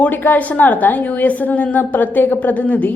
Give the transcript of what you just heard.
കൂടിക്കാഴ്ച നടത്താൻ യുഎസിൽ നിന്ന് പ്രത്യേക പ്രതിനിധി.